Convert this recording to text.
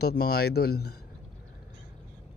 Mga idol.